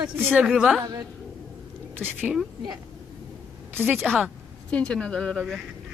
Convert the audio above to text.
To się nagrywa? Coś film? Nie. Coś zdjęcie, aha. Zdjęcie nadal robię.